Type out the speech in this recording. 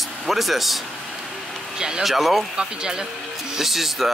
What is this? Jello. Jello? Coffee jello. This is the